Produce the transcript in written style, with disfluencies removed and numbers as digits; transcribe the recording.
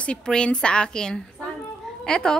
Si Prince sa akin. Eto.